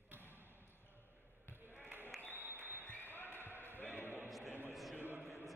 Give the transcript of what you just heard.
Well watched there by Stuart McKenzie.